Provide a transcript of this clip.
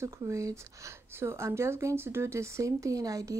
To create. So I'm just going to do the same thing I did.